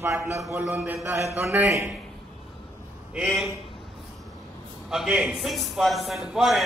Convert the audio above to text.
Partner को loan देता है तो नहीं। A again 6% पर।